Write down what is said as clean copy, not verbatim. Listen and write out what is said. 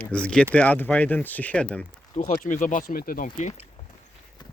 Z GTA 2137. Tu chodźmy, zobaczmy te domki.